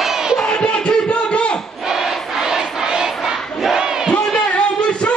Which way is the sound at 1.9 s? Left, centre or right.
Centre.